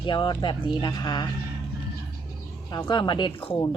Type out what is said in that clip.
ยอดแบบนี้นะคะ เราก็มาเด็ดโคน